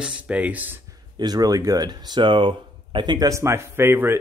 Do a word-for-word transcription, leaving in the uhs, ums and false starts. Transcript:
Space is really good. So I think that's my favorite.